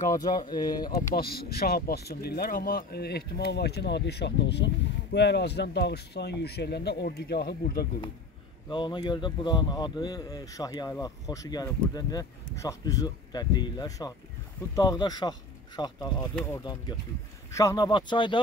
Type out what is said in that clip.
Qacar Abbas, Şah Abbas üçün deyirlər, amma ehtimal var ki, Nadir Şah da olsun. Bu ərazidən Dağıstan yürüyüş edəndə ordugahı burada qurub. Və ona görə də buranın adı Şah Yaylaq, xoşu gəlib burada indi Şahdüzü də deyirlər. Bu dağda Şah Dağ adı oradan götürülüb. Şahnabad çay da.